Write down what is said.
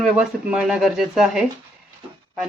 व्यवस्थित मळणं गरजेचं आहे. आणि